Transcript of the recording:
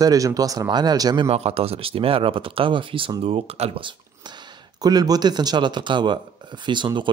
ينجم تواصل معنا على جميع مواقع التواصل الاجتماعي، رابط القهوة في صندوق الوصف. كل البوتات ان شاء الله تلقاوها في صندوق.